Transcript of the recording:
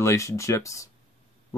Relationships.